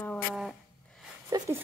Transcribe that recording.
Now at 50.